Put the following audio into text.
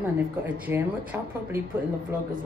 And they've got a gym, which I'll probably put in the vlog as well.